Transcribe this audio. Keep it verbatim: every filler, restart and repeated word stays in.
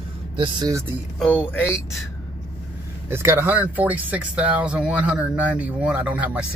This is the oh eight. It's got a hundred forty-six thousand one hundred ninety-one. I don't have my